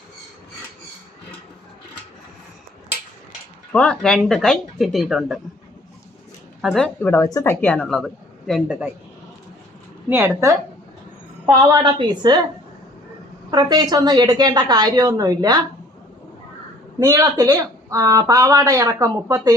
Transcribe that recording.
അപ്പോൾ 2 കൈ കിട്ടിയിട്ടുണ്ട്. അത് ഇവിടെ വെച്ച് തയ്ക്കാനുള്ളത് 2 കൈ. ഇനി അടുത്ത് പാവാട പീസ് പ്രത്യേകിച്ചൊന്നും എടുക്കേണ്ട കാര്യമൊന്നുമില്ല. നീളത്തിൽ പാവാട ഇറക്കം 30.